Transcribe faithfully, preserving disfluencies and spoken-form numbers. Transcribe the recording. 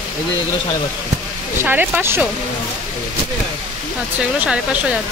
এই যে এগুলো সাড়ে পাঁচশো। সাড়ে পাঁচশো। আচ্ছা, এগুলো সাড়ে পাঁচশো যাচ্ছে।